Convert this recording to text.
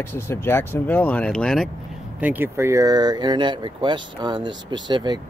Lexus of Jacksonville on Atlantic. Thank you for your internet request on this specific